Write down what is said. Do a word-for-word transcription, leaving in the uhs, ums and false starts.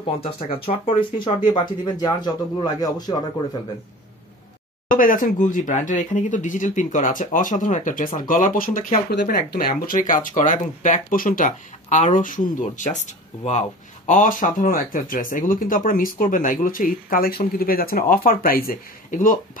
পঞ্চাশ টাকা। ছটপট স্ক্রিনশট দিয়ে পাঠিয়ে দিবেন, যার যতগুলো লাগে অবশ্যই অর্ডার করে ফেলবেন। পেয়ে যাচ্ছেন গুলজি ব্র্যান্ডের, এখানে কিন্তু ডিজিটাল প্রিন্ট করা আছে, অসাধারণ একটা ড্রেস। আর গলার পোর্শনটা খেয়াল করে দেবেন, একদম এমব্রয়ডারি কাজ করা, এবং ব্যাক পোর্শনটা আরো সুন্দর, জাস্ট ওয়াও, অসাধারণ একটা ড্রেস। এগুলো কিন্তু আপনারা মিস করবেন না, এগুলো হচ্ছে ঈদ কালেকশন কিন্তু পেয়ে যাচ্ছেন অফার প্রাইসে। এগুলো।